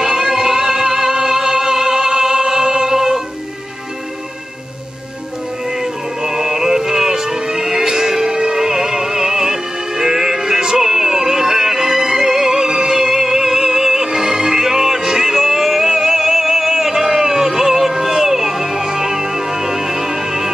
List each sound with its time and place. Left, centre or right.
0.0 s music: centre
5.7 s music: centre